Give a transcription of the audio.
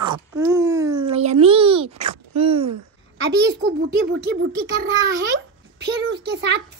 Yummy. अभी इसको बूटी बूटी बूटी कर रहा है, फिर उसके साथ।